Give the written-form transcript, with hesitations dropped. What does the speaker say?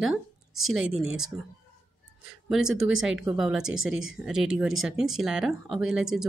र सिलाइदिने यसको। मैले चाहिँ दुवै साइडको बाउला चाहिँ यसरी रेडी गरिसकेँ सिलाएर। अब यसलाई चाहिँ।